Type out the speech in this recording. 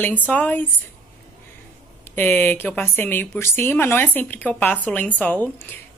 Lençóis, que eu passei meio por cima. Não é sempre que eu passo o lençol.